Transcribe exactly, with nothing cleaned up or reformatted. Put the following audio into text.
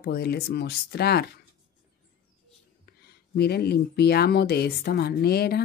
Poderles mostrar. Miren, limpiamos de esta manera.